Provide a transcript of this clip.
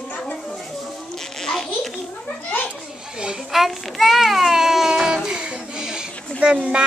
I hate you. And then the